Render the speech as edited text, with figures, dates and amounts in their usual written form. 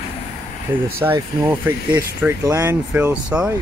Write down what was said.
To the South Norfolk District landfill site.